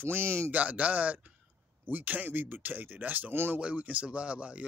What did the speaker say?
If we ain't got God, we can't be protected. That's the only way we can survive out here.